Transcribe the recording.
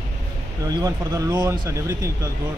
Even for the loans and everything, it was good.